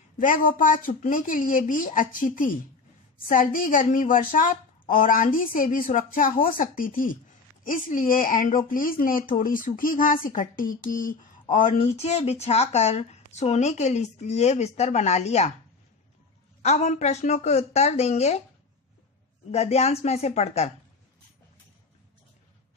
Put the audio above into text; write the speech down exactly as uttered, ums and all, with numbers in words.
वह गुफा छुपने के लिए भी अच्छी थी। सर्दी, गर्मी, बरसात और आंधी से भी सुरक्षा हो सकती थी। इसलिए एंड्रोक्लीज ने थोड़ी सूखी घास इकट्ठी की और नीचे बिछाकर सोने के लिए बिस्तर बना लिया। अब हम प्रश्नों के उत्तर देंगे गद्यांश में से पढ़कर।